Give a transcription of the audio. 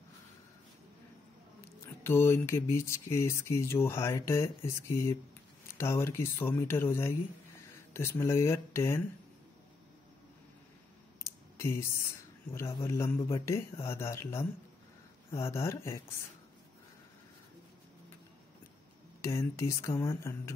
तो इनके बीच के इसकी जो हाइट है इसकी ये टावर की 100 मीटर हो जाएगी। तो इसमें लगेगा tan 30 बराबर लंब बटे आधार, लंब आधार एक्स। tan 30 का मान।